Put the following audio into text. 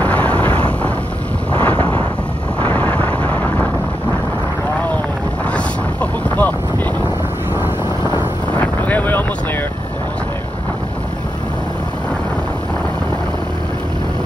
Wow, so cloudy. Okay, we're almost there. Almost there.